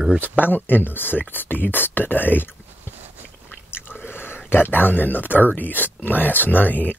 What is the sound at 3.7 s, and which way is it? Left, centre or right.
Speech, left.